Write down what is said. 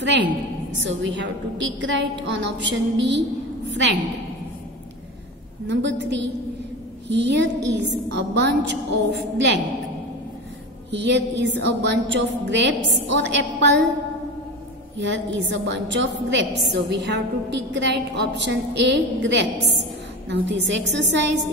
Friend. So we have to tick right on option B, friend. Number 3. Here is a bunch of blank. Here is a bunch of grapes or apple. Here is a bunch of grapes. So we have to tick right option A, grapes. Now this exercise.